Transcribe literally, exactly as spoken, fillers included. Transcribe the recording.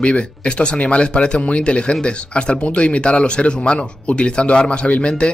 Vive. Estos animales parecen muy inteligentes, hasta el punto de imitar a los seres humanos, utilizando armas hábilmente.